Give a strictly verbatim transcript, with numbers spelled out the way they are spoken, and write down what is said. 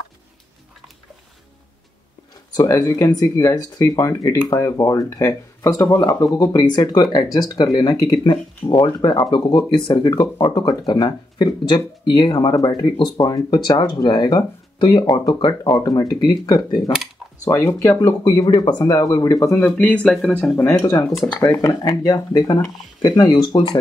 So as you can see कि guys three point eight five volt है। First of all आप लोगों को प्रीसेट को एडजस्ट कर लेना कि कितने वोल्ट पे आप लोगों को इस सर्किट को ऑटो कट करना है। फिर जब ये हमारा बैटरी उस पॉइंट पर चार्ज हो जाएगा तो ये auto cut automatically कर देगा। सो I hope कि आप लोगों को ये वीडियो पसंद आया होगा। वीडियो पसंद है प्लीज़ लाइक करना, चैनल पर नए तो चैनल को सब्सक्राइब करना। एंड या देखा ना कितना यूजफुल।